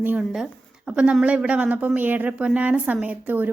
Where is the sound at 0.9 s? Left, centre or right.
Centre.